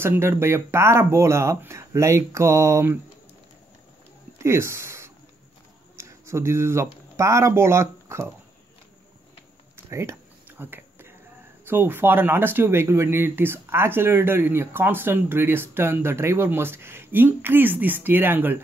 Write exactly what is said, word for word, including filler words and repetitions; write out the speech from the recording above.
Represented by a parabola like um, this. So this is a parabola curve, right? Okay. So for an understeer vehicle, when it is accelerated in a constant radius turn, the driver must increase the steer angle.